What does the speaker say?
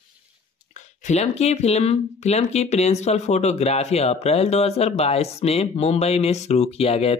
Film की principal photography अप्रैल 2022 में मुंबई में शुरू किया गया।